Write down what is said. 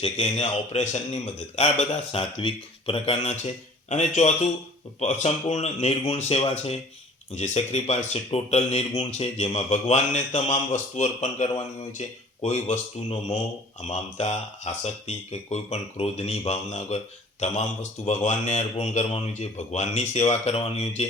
છે કે એને ઓપરેશનની મદદ. આ બધા સાત્વિક પ્રકારના છે. અને ચોથું સંપૂર્ણ નિર્ગુણ સેવા છે, જે સેક્રિફાઈસ છે, ટોટલ નિર્ગુણ છે, જેમાં ભગવાનને તમામ વસ્તુ અર્પણ કરવાની હોય છે. કોઈ વસ્તુનો મોહ, મમતા, આસક્તિ કે કોઈ પણ ક્રોધની ભાવના વગર તમામ વસ્તુ ભગવાનને અર્પણ કરવાની છે, ભગવાનની સેવા કરવાની હોય છે.